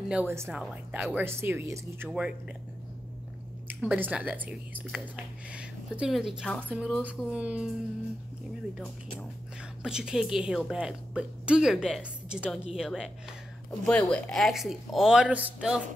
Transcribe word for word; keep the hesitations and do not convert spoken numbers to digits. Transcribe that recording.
No, it's not like that. We're serious. Get your work done. But it's not that serious because, like, nothing really counts in middle school. It really don't count. But you can't get held back. But do your best. Just don't get held back. But with actually all the stuff